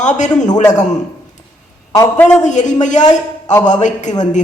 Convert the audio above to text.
மாபெரும் நூலகம். அவ்வளவு எளிமையாய் அவ்வவைக்கு.